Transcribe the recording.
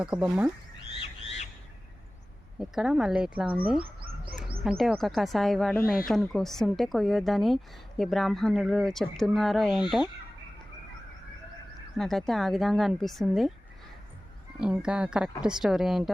ఒక బొమ్మ ఇక్కడ మళ్ళీ ఇట్లా ఉంది. అంటే ఒక కసాయివాడు మేకను కోస్తుంటే కొయ్యొద్దని ఈ బ్రాహ్మణులు చెప్తున్నారో ఏంటో, నాకైతే ఆ విధంగా అనిపిస్తుంది. ఇంకా కరెక్ట్ స్టోరీ ఏంటో.